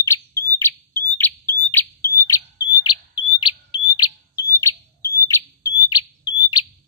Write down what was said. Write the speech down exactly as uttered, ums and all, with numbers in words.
(no speech)